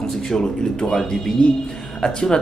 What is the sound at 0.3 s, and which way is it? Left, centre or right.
Speech, centre.